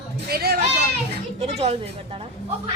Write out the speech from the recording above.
এটা জ্বলবে এবার, দাঁড়া।